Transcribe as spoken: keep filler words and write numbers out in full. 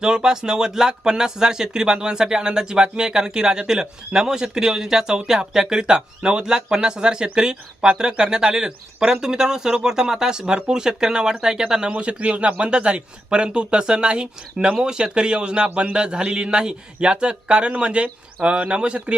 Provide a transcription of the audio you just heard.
जवळपास नव्वद लाख पन्नास हजार शेतकरी बांधवांसाठी आनंदाची बातमी आहे, कारण की राज्यातील नमो शेतकरी योजनेच्या चौथ्या हप्त्याकरिता नव्वद लाख पन्नास हजार शेतकरी पात्र करण्यात आलेले आहेत. परंतु मित्रांनो, सर्वप्रथम आता भरपूर शेतकऱ्यांना वाटत आहे की आता नमो शेतकरी योजना बंद झाली, परंतु तसं नाही. नमो शेतकरी योजना बंद झालेली नाही. याचं कारण म्हणजे नमो शेतकरी.